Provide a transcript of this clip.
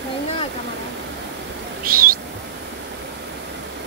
No hay nada, camarada.